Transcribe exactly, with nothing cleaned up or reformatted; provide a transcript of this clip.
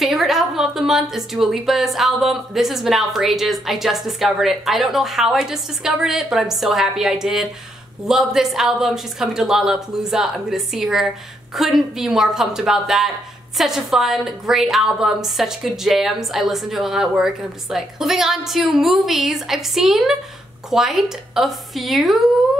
Favorite album of the month is Dua Lipa's album. This has been out for ages. I just discovered it. I don't know how I just discovered it, but I'm so happy I did. Love this album. She's coming to Lollapalooza. I'm gonna see her. Couldn't be more pumped about that. Such a fun, great album, such good jams. I listen to it at work and I'm just like. Moving on to movies, I've seen quite a few.